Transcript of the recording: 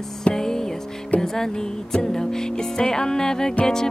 Say yes, 'cause I need to know. You say I'll never get you.